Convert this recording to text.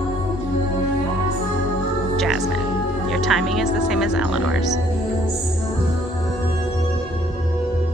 Jasmine, your timing is the same as Eleanor's.